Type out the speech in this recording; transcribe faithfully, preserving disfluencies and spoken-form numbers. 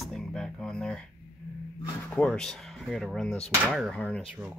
Thing back on there. Of course, I gotta run this wire harness real